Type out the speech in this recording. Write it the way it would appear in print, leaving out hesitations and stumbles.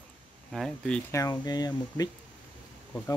Đấy, tùy theo cái mục đích của các.